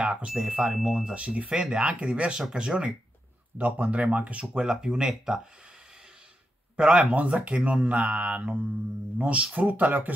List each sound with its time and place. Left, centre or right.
0.0 s speech: right
0.6 s speech: centre
1.1 s speech: right
3.5 s speech: right
4.6 s speech: centre
6.8 s speech: centre
7.2 s speech: right